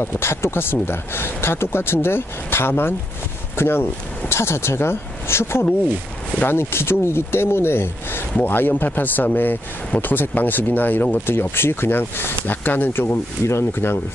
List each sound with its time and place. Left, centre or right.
0.0 s speech: left